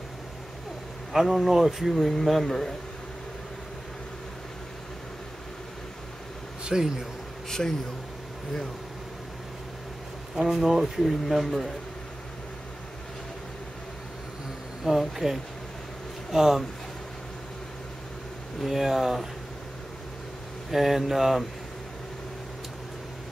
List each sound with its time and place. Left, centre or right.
1.2 s speech: centre
2.0 s speech: centre
6.6 s speech: right
7.4 s speech: centre
10.5 s speech: centre
14.9 s speech: centre
16.3 s speech: centre
18.7 s speech: centre
20.7 s speech: centre